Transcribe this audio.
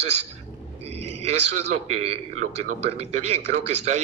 Eso es lo que no permite bien. Creo que está